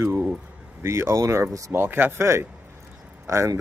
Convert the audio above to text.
To the owner of a small cafe. And